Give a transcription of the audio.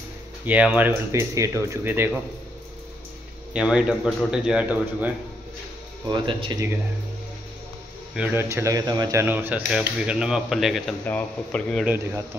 ये हमारी one piece seat हो चुकी है, देखो ये हमारी डब्बा टोटे जेट हो चुके हैं। बहुत अच्छी जगह है। वीडियो अच्छे लगे तो हमारे चैनल को सब्सक्राइब भी करना। मैं ऊपर लेके चलता हूँ, आपको ऊपर की वीडियो दिखाता हूँ।